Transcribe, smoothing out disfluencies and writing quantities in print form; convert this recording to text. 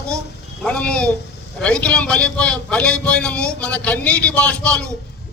మనము రైతులం బలైపోయినాము. మన కన్నీటి బాష్పాలు.